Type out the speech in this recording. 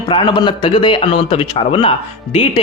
ಪ್ರಾಣವನ್ನ ತೆಗೆದೆ ಅನ್ನುವಂಥ ವಿಚಾರವನ್ನ ಡೀಟೇಲ್.